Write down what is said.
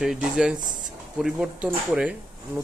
সেই ডিজাইন পরিবর্তন করে।